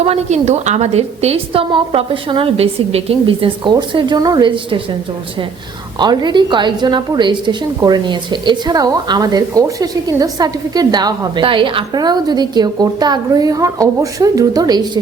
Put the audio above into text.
বর্তমানে কিন্তু আমাদের 23তম professional basic baking business কোর্সের জন্য রেজিস্ট্রেশন চলছে। অলরেডি কয়েকজন আপু রেজিস্ট্রেশন করে নিয়েছে। এছাড়াও আমাদের কোর্স শেষে কিন্তু সার্টিফিকেট দেওয়া হবে। তাই আপনারাও যদি কেউ করতে আগ্রহী হন, অবশ্যই দ্রুত রেজিস্ট্রেশন।